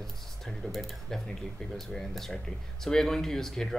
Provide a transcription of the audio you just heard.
It's 32-bit definitely because we are in this directory. So we are going to use Ghidra